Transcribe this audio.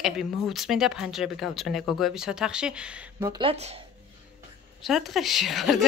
კები მოვწმინდე, ფანჯრები გავწმინდე გოგოების ოთახში. მოკლედ, რა დღეში ხარ?